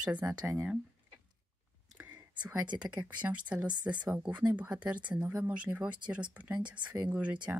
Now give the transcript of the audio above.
Przeznaczenie. Słuchajcie, tak jak w książce los zesłał głównej bohaterce nowe możliwości rozpoczęcia swojego życia.